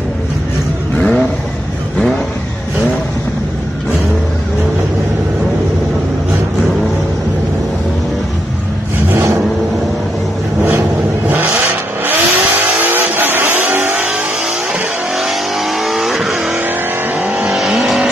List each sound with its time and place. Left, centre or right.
0.9 s vehicle: left
11.2 s vehicle: right
15.1 s vehicle: centre